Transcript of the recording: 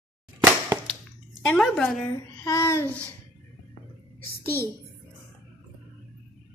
And my brother has Steve.